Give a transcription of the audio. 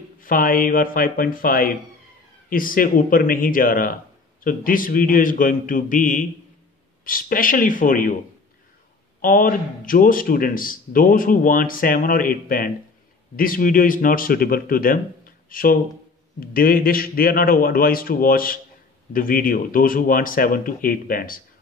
5 और 5.5 इससे ऊपर नहीं जा रहा, so this video is going to be specially for you. और जो students, those who want 7 और 8 band, this video is not suitable to them, so they are not advised to watch the video, those who want 7 to 8 bands.